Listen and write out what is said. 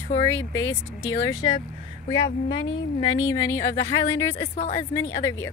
Based dealership. We have many, many, many of the Highlanders as well as many other vehicles.